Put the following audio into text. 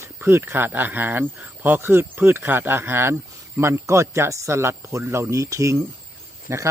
พืชขาดอาหาร พอพืชขาดอาหาร มันก็จะสลัดผลเหล่านี้ทิ้ง นะครับ